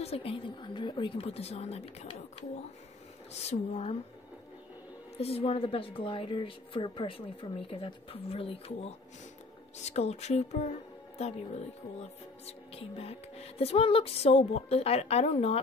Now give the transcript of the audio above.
There's like anything under it, or you can put this on, that'd be kind of cool. Swarm. This is one of the best gliders for personally for me, because that's really cool. Skulltrooper. That'd be really cool if it came back. This one looks so boring. I do not